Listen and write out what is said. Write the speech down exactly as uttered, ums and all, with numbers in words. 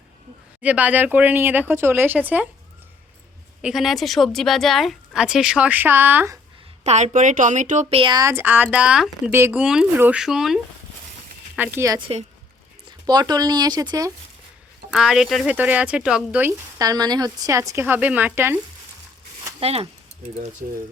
যে বাজার করে নিয়ে দেখো চলে এসেছে। এখানে আছে সবজি বাজার, আছে শসা, তারপরে টমেটো, পেঁয়াজ, আদা, বেগুন, রসুন, আর কি আছে, পটল নিয়ে এসেছে। আর এটার ভেতরে আছে টক দই, তার মানে হচ্ছে আজকে হবে মাটন, তাই না? এটা আছে।